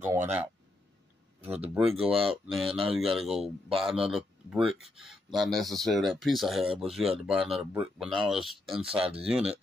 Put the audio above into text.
Going out. If the brick go out, then now you got to go buy another brick. Not necessarily that piece I had, but you have to buy another brick. But now it's inside the unit.